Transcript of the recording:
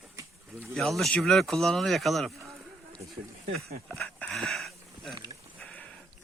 Yanlış cümle kullananı yakalarım.